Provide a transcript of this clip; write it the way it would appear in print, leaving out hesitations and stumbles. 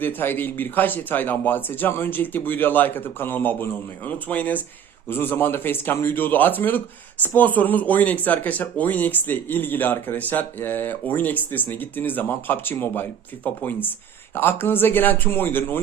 Detay değil, birkaç detaydan bahsedeceğim. Öncelikle bu videoya like atıp kanalıma abone olmayı unutmayınız. Uzun zamandır facecam'li video da atmıyorduk. Sponsorumuz OyunX arkadaşlar. OyunX ile ilgili arkadaşlar, OyunX sitesine gittiğiniz zaman PUBG Mobile, FIFA Points, aklınıza gelen tüm oyunların